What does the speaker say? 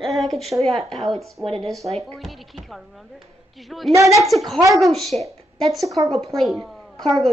I could show you how it's what it is like. Well, we need a key card, remember? No, that's a cargo ship. That's a cargo plane. Cargo.